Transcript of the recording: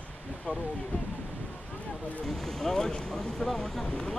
Yukarı olur. Selam hocam.